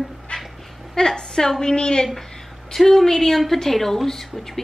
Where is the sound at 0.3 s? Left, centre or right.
Left.